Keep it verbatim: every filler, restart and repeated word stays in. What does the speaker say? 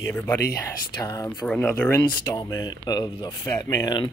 Hey everybody, it's time for another installment of the Fat Man.